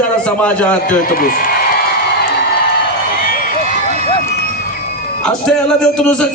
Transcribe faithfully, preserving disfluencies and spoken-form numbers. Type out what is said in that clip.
ಸಮಾಜ ಅಂತ ಹೇಳ್ತು. ಅಷ್ಟೇ ಅಲ್ಲದೆ ಇವತ್ತು.